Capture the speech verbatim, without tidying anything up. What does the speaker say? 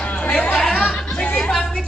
ไม่ฟังไม่กี้ฟังไม่